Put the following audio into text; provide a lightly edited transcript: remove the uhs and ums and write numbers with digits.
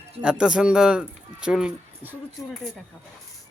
এত সুন্দর চুল। শুধু চুলটাই দেখাবো।